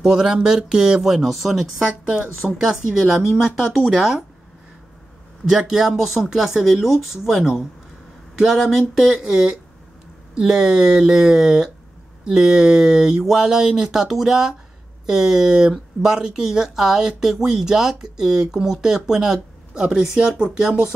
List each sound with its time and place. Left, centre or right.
0.0 s speech: centre
1.1 s speech: centre
2.6 s speech: centre
5.5 s speech: centre